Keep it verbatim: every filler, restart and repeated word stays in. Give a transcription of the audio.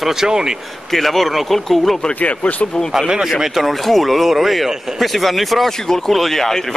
Frocioni che lavorano col culo, perché a questo punto almeno ci mettono il culo loro, vero? Questi fanno i froci col culo degli altri.